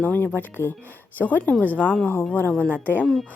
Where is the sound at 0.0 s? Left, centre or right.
Left.